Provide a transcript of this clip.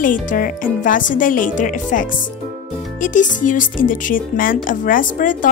And vasodilator effects. It is used in the treatment of respiratory